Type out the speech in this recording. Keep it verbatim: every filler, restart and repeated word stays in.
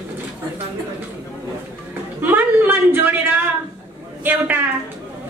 मन मन जोडेर एउटा।